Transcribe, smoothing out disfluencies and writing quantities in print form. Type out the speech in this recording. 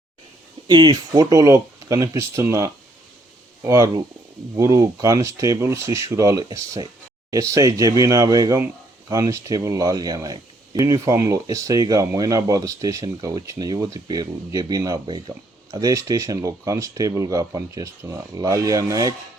ఈ ఫోటోలో కనిపిస్తున్న వారు గురువు constable, శిష్యురాలు SI. SI Jabeena Begum, constable Lalya Naik. యూనిఫామ్లో ఎస్ఐగా Moinabad స్టేషన్కు వచ్చిన యువతి పేరు జబీనా బేగం. అదే స్టేషన్లో కానిస్టేబుల్గా పనిచేస్తున్న లాల్యా నాయక్.